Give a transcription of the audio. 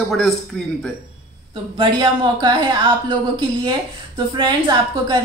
बड़े स्क्रीन पे। तो बढ़िया मौका है आप लोगों के लिए। तो फ्रेंड्स, आपको करना।